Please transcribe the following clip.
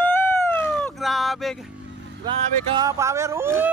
Grabe. Grabe ka power.